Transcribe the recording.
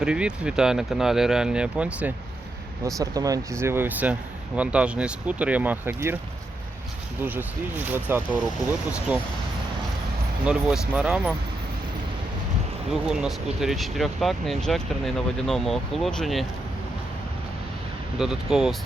Привіт, вітаю на каналі Реальні Японці. В асортименті з'явився вантажний скутер Yamaha Gear. Дуже свіжий, 20-го року випуску. 08 рама. Двигун на скутері чотирьохтактний, інжекторний, на водяному охолодженні. Додатково.